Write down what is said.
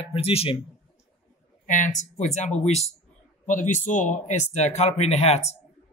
Position. And for example, what we saw is the color printhead.